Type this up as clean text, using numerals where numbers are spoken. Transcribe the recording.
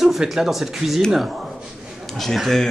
Que vous faites là dans cette cuisine? J'ai été